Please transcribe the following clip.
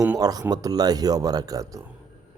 রহমতুল্লাহি ওবারাকাতু।